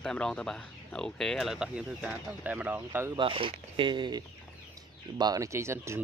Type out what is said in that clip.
តែម្ដងទៅបាទ។ OK ឥឡូវតោះយើងធ្វើការទៅតែម្ដងទៅបាទ។ OK បើកនេះចេញសិន។